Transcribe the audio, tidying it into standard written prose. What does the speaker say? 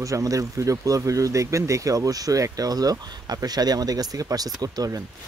অবশ্যই আমাদের ভিডিও, পুরো ভিডিও দেখবেন, দেখে অবশ্যই একটা হলেও আপনার শাড়ি আমাদের কাছ থেকে পারচেস করতে পারবেন।